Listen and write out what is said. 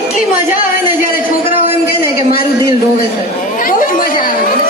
એટલી મજા આવે ને જ્યારે છોકરાઓ એમ કહે ને કે મારું દિલ રોવે છે, બહુ જ મજા આવે.